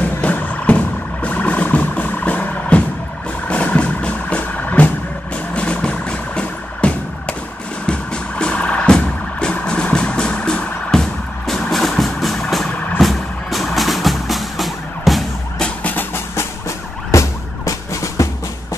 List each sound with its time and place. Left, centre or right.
0.2 s music: left
3.4 s vehicle: left
5.5 s music: centre
13.0 s vehicle: centre
15.8 s music: left
16.3 s emergency vehicle: left